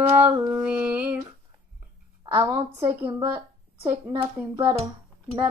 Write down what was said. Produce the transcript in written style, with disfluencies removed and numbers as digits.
I leave. I won't take nothing but a